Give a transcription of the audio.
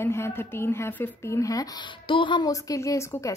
है, 13 है, 15 है, तो हम उसके लिए इसको कैसे।